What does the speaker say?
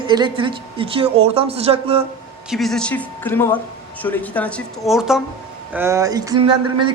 Elektrik, iki ortam sıcaklığı ki bizde çift klima var. Şöyle iki tane çift ortam iklimlendirmeli.